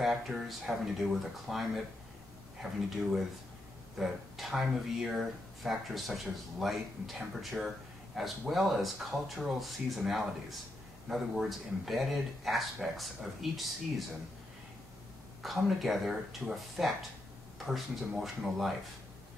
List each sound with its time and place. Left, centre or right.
0.0 s speech: centre
15.4 s speech: centre